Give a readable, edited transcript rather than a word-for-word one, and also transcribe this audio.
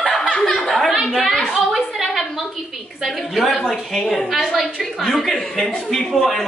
My dad always said I have monkey feet because I can. You have like hands. I have like tree climbing. You can pinch people and.